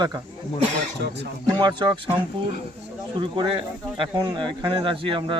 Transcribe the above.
এলাকা, কুমারচক, শ্যামপুর শুরু করে এখন এখানে আছি আমরা।